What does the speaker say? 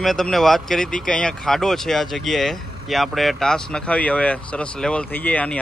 મેં તમને વાત કરી હતી કે અહીંયા ખાડો છે આ જગ્યાએ, ત્યાં આપણે ટાસ નખાવી, હવે સરસ લેવલ થઈ જાય આની.